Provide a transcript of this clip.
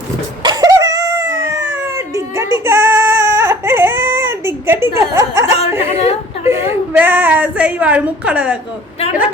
ডিগ্গা ডিগ্গা ডিগ্গা ডিগ্গা। ব্যাস, এইবার মুখখানা দেখো। এটা।